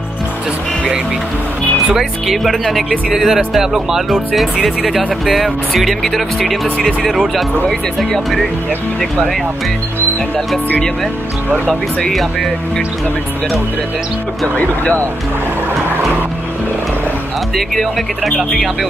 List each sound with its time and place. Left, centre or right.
2.0 s speech: centre
12.1 s speech: centre
14.6 s speech: left
17.6 s speech: centre